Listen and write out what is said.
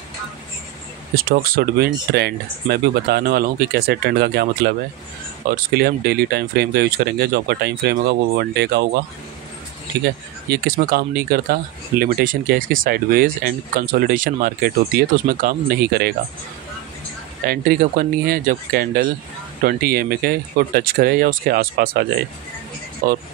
Stock should be in trend, मैं भी बताने वाला हूँ कि कैसे ट्रेंड का क्या मतलब है। और उसके लिए हम daily time frame का यूज करेंगे। जो आपका टाइम फ्रेम होगा वो 1 डे का होगा, ठीक है। ये किस में काम नहीं करता, लिमिटेशन क्या है इसकी, sideways and consolidation market होती है तो उसमें काम नहीं करेगा। एंट्री कब करनी है, जब कैंडल 20 EMA के को टच करे या उसके आसपास आ जाए। और